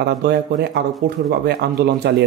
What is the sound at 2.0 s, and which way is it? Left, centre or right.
Speech, right.